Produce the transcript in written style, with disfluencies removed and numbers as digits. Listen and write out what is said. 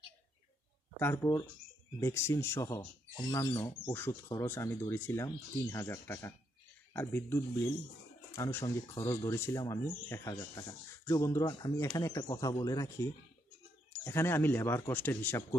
তারপর ভ্যাকসিন সহ অন্যান্য ওষুধ খরচ আমি ধরেছিলাম 3000 টাকা। আর বিদ্যুৎ বিল আনুষঙ্গিক খরচ ধরেছিলাম আমি 1000 টাকা। প্রিয় বন্ধুরা, আমি এখানে একটা কথা বলে রাখি, এখানে আমি লেবার কস্টের হিসাব করি।